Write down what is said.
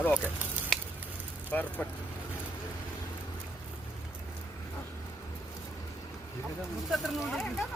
അത് okay, perfect.